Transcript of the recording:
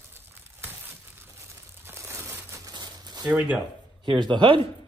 Here we go. Here's the hood.